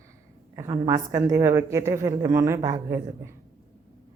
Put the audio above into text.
এখন মাঝখান দিয়ে এভাবে কেটে ফেললে মনে হয় ভাগ হয়ে যাবে।